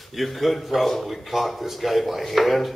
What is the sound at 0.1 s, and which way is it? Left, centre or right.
Speech, centre.